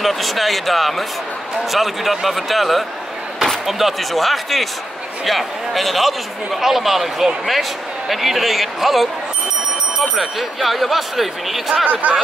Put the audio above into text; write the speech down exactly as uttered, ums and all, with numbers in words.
Dat te snijden, dames, zal ik u dat maar vertellen. Omdat hij zo hard is. Ja, en dan hadden ze vroeger allemaal een groot mes. En iedereen ging, hallo, opletten. Ja, je was er even niet, ik zag het wel.